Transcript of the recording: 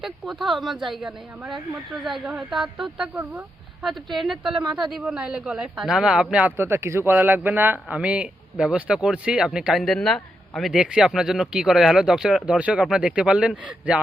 কোথাও আমার জায়গা নেই। আমার একমাত্র জায়গা হয়তো আত্মহত্যা করব, হয়তো ট্রেনের তলে মাথা দিব, নাইলে গলায় ফাঁস দিব। না না, আপনি আত্মহত্যা কিছু করা লাগবে না, আমি ব্যবস্থা করছি, আপনি কাইন্দেন না, আমি দেখছি আপনার জন্য কি করা যায়। হ্যালো দর্শক, আপনারা দেখতে পারলেন যে।